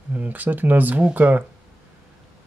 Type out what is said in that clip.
Касательно звука.